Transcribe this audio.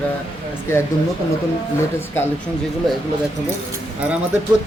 আজকে একদম নতুন নতুন লেটেস্ট কালেকশন যেগুলো, এগুলো দেখাবো। আর আমাদের।